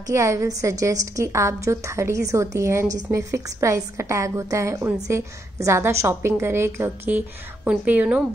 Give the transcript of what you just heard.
कि I will suggest कि आप जो थड़ीज़ होती हैं जिसमें फ़िक्स प्राइस का टैग होता है उनसे ज़्यादा शॉपिंग करें, क्योंकि उन पे।